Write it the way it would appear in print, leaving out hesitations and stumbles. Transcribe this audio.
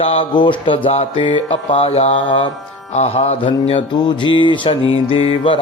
गोष्ट जाते अपाया. आहा धन्य तुझी शनिदेव.